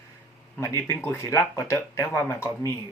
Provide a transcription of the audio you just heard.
มันอีเป๋นกุยขี้ลักก็เต๊อะ แต่ว่ามันก็มี